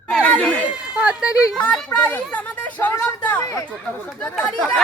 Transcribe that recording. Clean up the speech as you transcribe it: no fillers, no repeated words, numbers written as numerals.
হাততালি। Third prize আমাদের সৌরভ দা। তো তাড়ি।